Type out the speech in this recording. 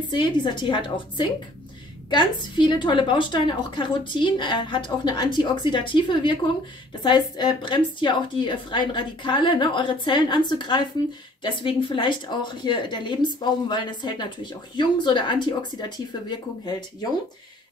C, dieser Tee hat auch Zink. Ganz viele tolle Bausteine, auch Carotin, er hat auch eine antioxidative Wirkung. Das heißt, er bremst hier auch die freien Radikale, ne, eure Zellen anzugreifen. Deswegen vielleicht auch hier der Lebensbaum, weil das hält natürlich auch jung. So eine antioxidative Wirkung hält jung.